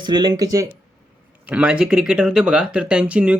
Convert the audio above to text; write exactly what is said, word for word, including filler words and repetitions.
श्रीलंकेचे माजी क्रिकेटर होते बघा, तर त्यांची नियुक्ती.